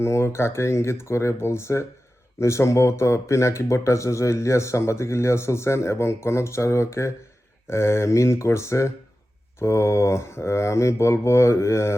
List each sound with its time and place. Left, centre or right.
0.0 s speech: left